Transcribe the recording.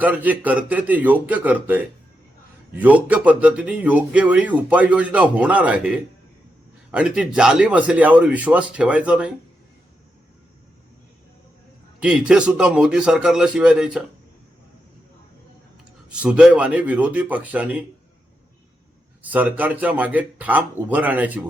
जे करते ते योग्य करतंय, योग्य पद्धतीने योग्य वेळी उपाययोजना होणार आहे आणि ती जालीम असेल यावर विश्वास ठेवायचा नाही की इथे सुद्धा मोदी सरकारला शिव्या द्यायच्या? सुदैवाने विरोधी पक्षांनी सरकारच्या मागे ठाम उभं राहण्याची भूमिका.